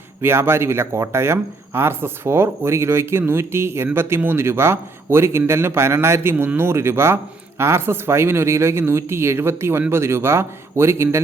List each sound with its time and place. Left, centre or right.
0.2 s speech: right